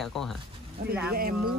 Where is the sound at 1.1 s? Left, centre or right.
Right.